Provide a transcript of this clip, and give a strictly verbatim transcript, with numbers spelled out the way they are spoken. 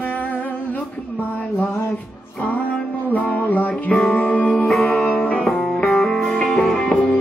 Man, look at my life, I'm a lot like you.